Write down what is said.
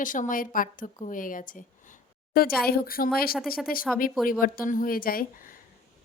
সময়ের পার্থক্য হয়ে গেছে। তো যাই হোক, সময়ের সাথে সাথে সবই পরিবর্তন হয়ে যায়।